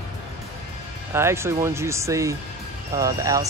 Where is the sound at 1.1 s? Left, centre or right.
Centre.